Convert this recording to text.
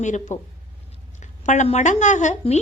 இருப்போம். பல மடங்காக.